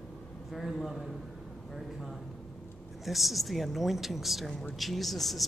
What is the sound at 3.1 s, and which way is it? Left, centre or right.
Speech, centre.